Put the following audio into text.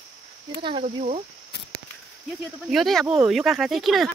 यो चाहिँ काँक्राको बिउ हो। यो चाहिँ अब यो काँक्रा चाहिँ किन?